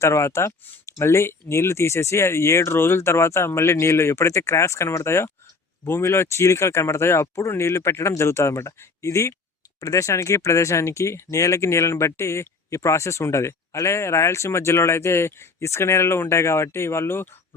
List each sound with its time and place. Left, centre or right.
0.0 s speech: left